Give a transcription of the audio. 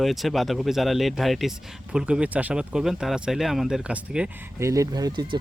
রয়েছে বাঁধাকপি। যারা লেট ভ্যারাইটিস ফুলকপির চাষাবাদ করবেন তারা চাইলে আমাদের কাছ থেকে এই লেট ভ্যারাইটিস যে